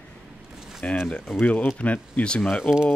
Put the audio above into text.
And we'll open it using my old